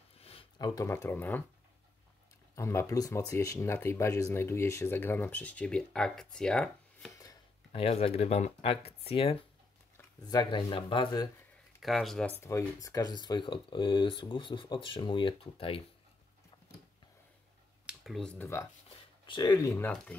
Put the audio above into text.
Automatrona. On ma plus mocy, jeśli na tej bazie znajduje się zagrana przez Ciebie akcja. A ja zagrywam akcję. Zagraj na bazę. Każdy z Twoich sługusów otrzymuje tutaj plus 2. Czyli na tej